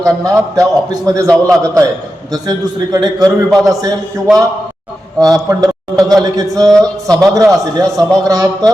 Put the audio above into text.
लोकांना त्या ऑफिसमध्ये जावं लागत आहे. तसेच दुसरीकडे कर विभाग असेल किंवा पंढरपूर पालिकेचं सभागृह असेल, या सभागृहात.